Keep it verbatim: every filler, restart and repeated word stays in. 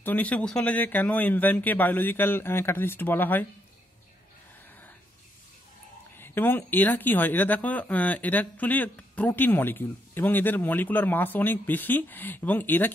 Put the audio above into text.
তো নিশ্চয়ই বুঝতে পারলে যে কেন এনজাইমকে বায়োলজিক্যাল ক্যাটালিস্ট বলা হয়। এবং এরা কি হয়, এরা দেখো, এরা actually protein molecule এবং এদের মলিকুলার মাস অনেক বেশি এবং এরা।